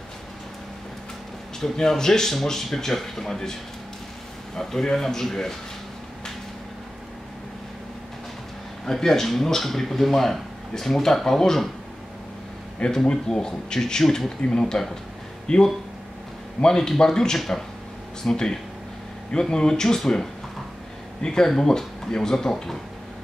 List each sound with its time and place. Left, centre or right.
1.6 s speech: centre
4.6 s speech: centre
8.9 s speech: centre
12.9 s speech: centre